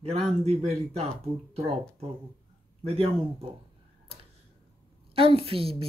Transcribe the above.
Grandi verità, purtroppo. Vediamo un po'. Anfibi.